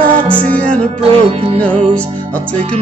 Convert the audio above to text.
Oxy and a broken nose. I'll take a